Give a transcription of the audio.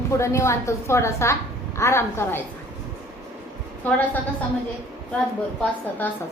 पुढं निवांत थोडासा आराम करायचा. थोडासा कसा म्हणजे रातभर 5-6 तासाचा.